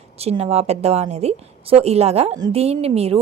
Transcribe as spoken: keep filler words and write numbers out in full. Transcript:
చిన్నవా పెద్దవా అనేది. సో ఇలాగా దీన్ని మీరు.